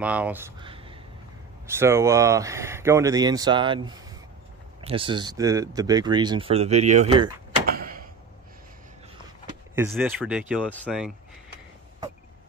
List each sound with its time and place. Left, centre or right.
0.0 s speech: centre
1.7 s speech: centre
7.6 s door: right
9.8 s speech: centre